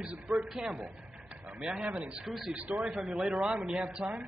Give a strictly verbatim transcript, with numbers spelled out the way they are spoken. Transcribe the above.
Bert Campbell. Uh, may I have an exclusive story from you later on when you have time?